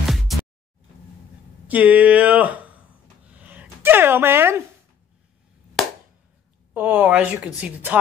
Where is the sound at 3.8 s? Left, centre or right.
Right.